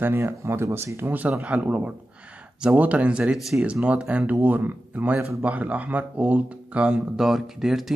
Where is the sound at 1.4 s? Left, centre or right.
Centre.